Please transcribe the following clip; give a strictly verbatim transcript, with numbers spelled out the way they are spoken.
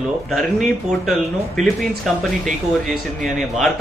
ధరణి portal ను Philippines company take over చేసింది అనే వార్త.